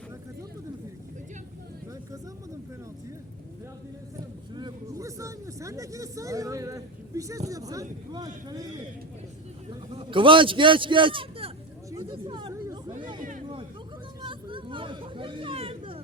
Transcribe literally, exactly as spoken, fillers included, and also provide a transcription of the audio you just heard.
Ben kazanmadım mı friki? Ben kazanmadım penaltıyı. Niye saymıyor? Sendekini sayıyor. Bir şey söyleyeceğim sen. Kıvanç geç geç. Şeydekini sayıyorsun. Dokunamazlığım var.